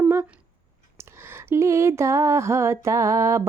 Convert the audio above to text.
લીધા હતા.